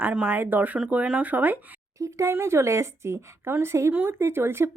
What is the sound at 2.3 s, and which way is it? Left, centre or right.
A woman's voice, right.